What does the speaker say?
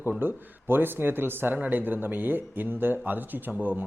கொண்டு போலீஸ் நிலையத்தில் சரணடைந்திருந்தமையே இந்த அதிர்ச்சி சம்பவம்.